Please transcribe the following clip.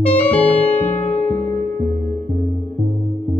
(no speech)